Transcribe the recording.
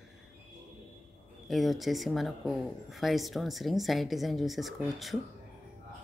ఇది వచ్చేసి మనకు 5 stones ring, side design చూసేసుకోవచ్చు.